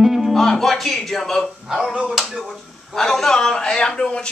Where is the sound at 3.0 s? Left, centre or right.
Centre.